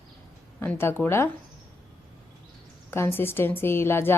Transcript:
అంతా కూడా కన్సిస్టెన్సీ ఇలా.